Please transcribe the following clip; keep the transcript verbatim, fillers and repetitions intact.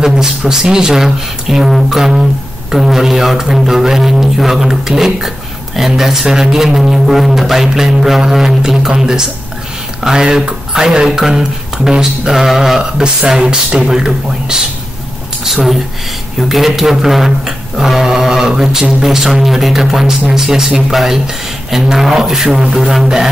With this procedure, you come to your layout window wherein you are going to click, and that's where again then you go in the pipeline browser and click on this eye, eye icon based uh, besides table two points. So you, you get your plot uh, which is based on your data points in your C S V file. And now if you want to run the